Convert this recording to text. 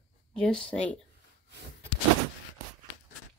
Just saying.